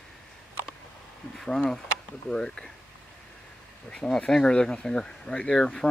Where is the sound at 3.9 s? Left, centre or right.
Centre.